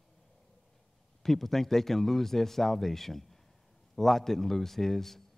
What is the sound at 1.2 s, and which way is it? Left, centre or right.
Speech, centre.